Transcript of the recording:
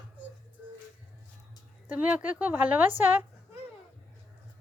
তুমি ওকে খুব ভালোবাসো?